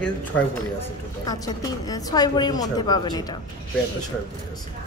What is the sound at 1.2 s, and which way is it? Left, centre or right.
A woman's voice, centre.